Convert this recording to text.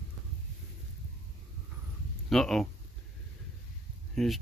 Uh-oh. Here's